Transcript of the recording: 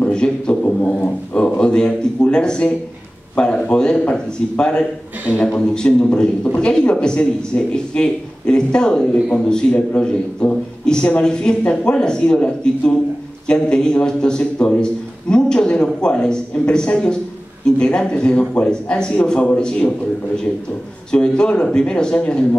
Proyecto como, o de articularse para poder participar en la conducción de un proyecto. Porque ahí lo que se dice es que el Estado debe conducir el proyecto y se manifiesta cuál ha sido la actitud que han tenido estos sectores, muchos de los cuales, empresarios integrantes de los cuales han sido favorecidos por el proyecto, sobre todo en los primeros años del